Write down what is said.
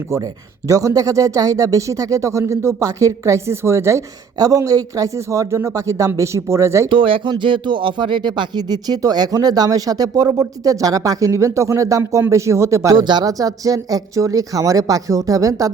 করে। যখন দেখা যায় চাহিদা বেশি থাকে তখন কিন্তু পাখির ক্রাইসিস হয়ে যায় এবং এই ক্রাইসিস হওয়ার জন্য পাখির দাম বেশি পড়ে যায়। তো এখন যেহেতু অফার রেটে পাখি দিচ্ছি, তো এখনের দামের সাথে পরবর্তীতে যারা পাখি নেবেন তখনের দাম কম বেশি হতে পারে। তো যারা চাচ্ছেন অ্যাকচুয়ালি খামারে পাখি ওঠাবেন তাদের।